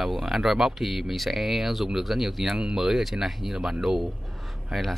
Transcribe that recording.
Android Box thì mình sẽ dùng được rất nhiều tính năng mới ở trên này, như là bản đồ hay là.